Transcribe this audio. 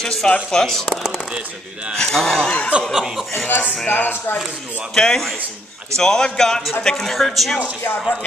5+. Okay, so all I've got that can hurt you.